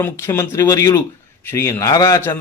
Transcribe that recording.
ముఖ్యమంత్రి వర్యులు శ్రీ నారా.